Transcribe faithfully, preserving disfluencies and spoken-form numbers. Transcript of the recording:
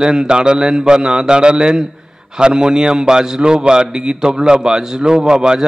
দাঁড়ালেন বা না দাঁড়ালেন, হারমোনিয়াম বাজলো বা ডিগি তবলা বাজলো বা বাজা।